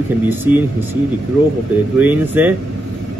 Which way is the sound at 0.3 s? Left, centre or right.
Centre.